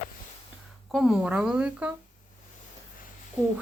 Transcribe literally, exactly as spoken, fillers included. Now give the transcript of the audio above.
Комора велика, кухня.